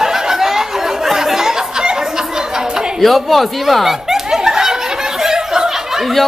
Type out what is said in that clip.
Your boss, Siva. Is your